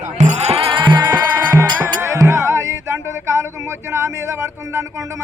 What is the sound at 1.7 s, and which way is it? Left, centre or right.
Music, right.